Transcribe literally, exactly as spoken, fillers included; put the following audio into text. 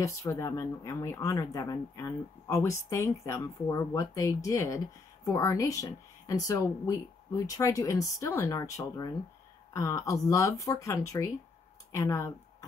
Gifts for them, and, and we honored them and, and always thank them for what they did for our nation. And so we, we tried to instill in our children uh, a love for country and a,